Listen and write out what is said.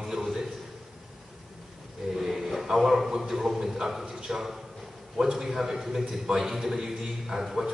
Deal with it, our web development architecture, what we have implemented by EWD and what